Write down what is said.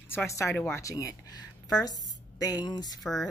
So I started watching it. First things first.